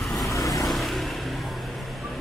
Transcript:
(no speech)